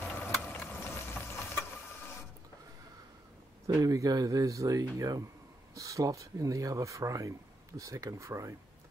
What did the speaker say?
There we go, there's the slot in the other frame, the second frame.